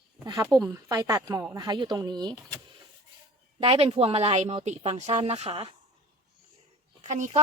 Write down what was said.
นะคะ ปุ่มไฟตัดหมอกนะคะ อยู่ตรงนี้ ได้เป็นพวงมาลัย multifunction นะคะ คันนี้ก็